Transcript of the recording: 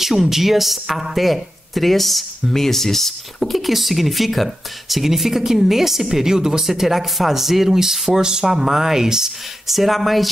21 dias até 3 meses. O que que isso significa? Significa que nesse período você terá que fazer um esforço a mais. Será mais